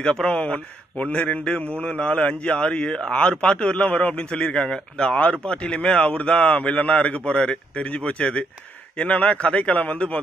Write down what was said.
இதுக்கப்புறம் 1 2 3 4 5 6 7 6 பாட்டு வரலாம் வரும் அப்படின்னு சொல்லியிருக்காங்க. இந்த 6 பாட்டிலையுமே அவர் தான் வில்லனாக இருக்க போகிறாரு. தெரிஞ்சு போச்சு. அது என்னன்னா கதைக்களம் வந்து.